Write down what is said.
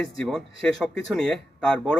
জীবন, সে সবকিছু নিয়ে তার বড়।